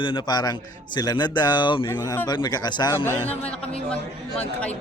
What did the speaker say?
Na parang sila na daw, may mga magkakasama. Tagal naman kami magkakaibigan.